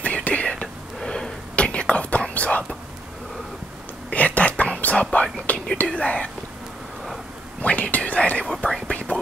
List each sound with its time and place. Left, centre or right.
0.0 s whispering: left
4.1 s whispering: left
5.1 s speech: left
7.6 s speech: left
8.6 s speech: centre
8.9 s speech: centre